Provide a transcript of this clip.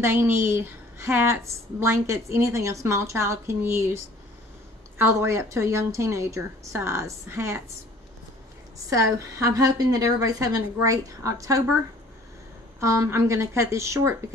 They need hats, blankets, anything a small child can use, all the way up to a young teenager size hats. So I'm hoping that everybody's having a great October. I'm going to cut this short because